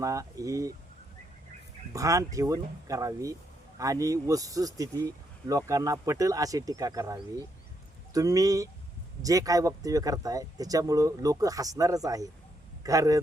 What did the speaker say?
ही भान ठेवून करावी आणि वस्तुस्थिती लोकांना पटेल अशी टीका करावी. तुम्ही जे काय वक्तव्य करताय त्याच्यामुळं लोक हसणारच आहेत, कारण.